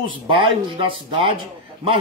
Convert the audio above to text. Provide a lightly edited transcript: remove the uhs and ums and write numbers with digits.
Os bairros da cidade, mas